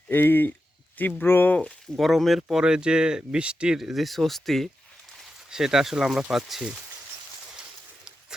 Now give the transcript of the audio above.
এই তীব্র গরমের পরে যে বৃষ্টির যে স্বস্তি, সেটা আসলে আমরা পাচ্ছি।